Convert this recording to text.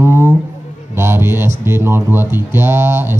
Dari SD 023,